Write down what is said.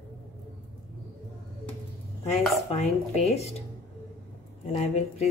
Nice fine paste, and I will